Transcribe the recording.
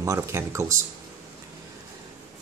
Amount of chemicals.